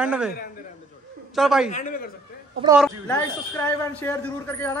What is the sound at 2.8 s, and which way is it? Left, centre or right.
A man's voice, centre.